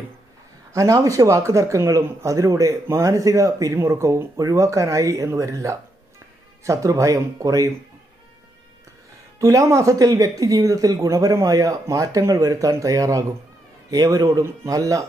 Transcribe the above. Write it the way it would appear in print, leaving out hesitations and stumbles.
അനാവശ്യ വാക്കുതർക്കങ്ങളും അതിലൂടെ മാനസിക പിരിമുറുക്കവും ഒഴിവാക്കാനായി എന്ന് വരില്ല. ശത്രുഭയം കുറയും. തുലാമാസത്തിൽ വ്യക്തിജീവിതത്തിൽ ഗുണപരമായ മാറ്റങ്ങൾ വരുത്താൻ തയ്യാറാകും. ഏവരോടും നല്ല